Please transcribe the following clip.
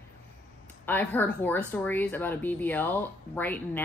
I've heard horror stories about a BBL. Right now.